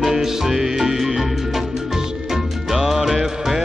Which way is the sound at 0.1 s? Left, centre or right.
Centre.